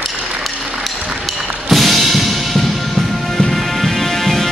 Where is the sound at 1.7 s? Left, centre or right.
Centre.